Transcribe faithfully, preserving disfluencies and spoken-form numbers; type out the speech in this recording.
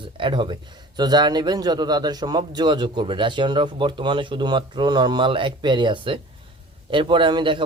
Add হবে। তো যারা নেবেন, যত তাড়াতাড়ি সম্ভব যোগাযোগ করবেন। রাশিয়ান ডোয়ার্ফ বর্তমানে শুধুমাত্র নর্মাল এক পেয়ারই আছে। এরপরে আমি দেখাবো।